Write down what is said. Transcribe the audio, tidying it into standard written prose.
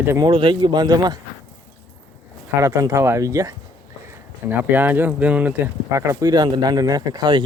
મોડું થઈ ગયું બાંધવામાં, 3:30 થવા આવી ગયા. અને આપણે આ જો બેનું નથી પાકડા પૂર્યા અંદર દાંડો નાખે ખાઈ.